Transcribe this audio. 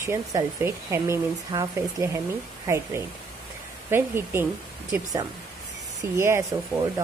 Sulfate, hemi means half, इसलिए hemihydrate. When heating gypsum CaSO4.